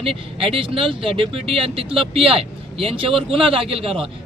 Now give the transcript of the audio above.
आणि additional deputy आणि तिथलं PI यांच्यावर गुन्हा दाखल करावा.